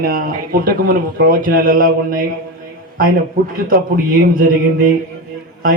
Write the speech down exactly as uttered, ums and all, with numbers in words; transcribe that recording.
పుట్టక మునుపు ప్రవచనాలు ఎలా ఉన్నాయి, ఆయన పుట్టేటప్పుడు ఏం జరిగింది.